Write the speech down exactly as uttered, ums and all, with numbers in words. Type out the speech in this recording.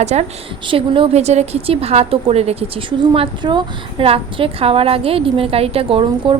ভাজার, সেগুলোও ভেজে রেখেছি, ভাতও করে রেখেছি। শুধুমাত্র রাত্রে খাওয়ার আগে ডিমের কারিটা গরম করব।